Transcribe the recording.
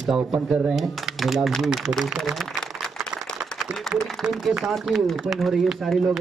का ओपन कर रहे हैं। नीलाभ जी प्रोड्यूसर हैं। तो ये पूरी टीम के साथ ही ओपन हो रही है। सारे लोग।